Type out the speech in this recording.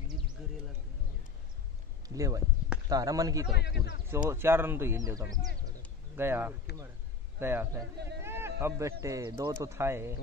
ले भाई, थारा मन की करो पूरी। 4 रन तो ये ले तुम। गया, गया, गया। अब बेटे, दो तो था।